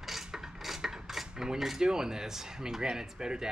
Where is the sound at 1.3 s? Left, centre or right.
Centre.